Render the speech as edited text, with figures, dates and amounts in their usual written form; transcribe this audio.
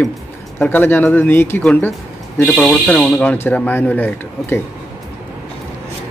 തൽക്കാലം ഞാനത് നീക്കിക്കൊണ്ട് ഇതിന്റെ പ്രവർത്തനം ഒന്ന് കാണിച്ചു തരാം മാനുവലായിട്ട്. ഓക്കെ.